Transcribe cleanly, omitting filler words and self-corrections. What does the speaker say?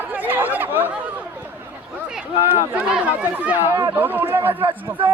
좋아, 좀만 더 맞짱 뛰자. 너무 올라가지 마, 준서.